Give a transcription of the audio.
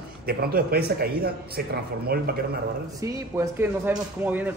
De pronto después de esa caída se transformó el Vaquero Narvarte. Sí, pues es que no sabemos cómo viene el